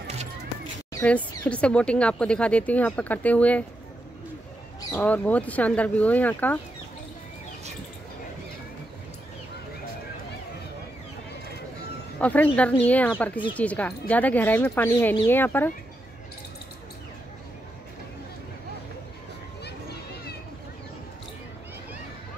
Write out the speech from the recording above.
Friends फिर से boating आपको दिखा देती हूँ यहाँ पर करते हुए, और बहुत ही शानदार व्यू है यहाँ का। और फ्रेंड्स डर नहीं है यहाँ पर किसी चीज़ का, ज़्यादा गहराई में पानी है नहीं है यहाँ पर।